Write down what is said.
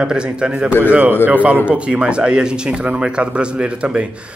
Apresentando e depois eu falo um pouquinho, mas aí a gente entra no mercado brasileiro também.